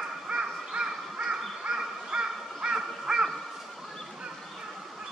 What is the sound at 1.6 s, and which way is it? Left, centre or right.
Crow, right.